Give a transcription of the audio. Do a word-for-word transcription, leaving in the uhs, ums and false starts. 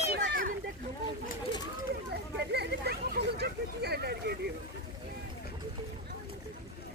Elimde kap olunca kötü yerler geliyor. Elimde kap olunca kötü yerler geliyor.